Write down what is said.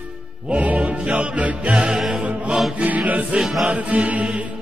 Aux diables guerre, rancunes et partis.